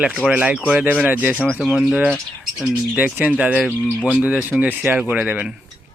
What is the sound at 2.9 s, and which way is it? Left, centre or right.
Speech, centre.